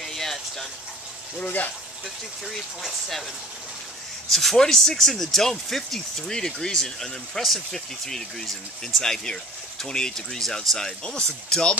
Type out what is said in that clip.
Yeah, it's done. What do we got? 53.7. So 46 in the dome, 53 degrees, an impressive 53 degrees inside here, 28 degrees outside. Almost a double.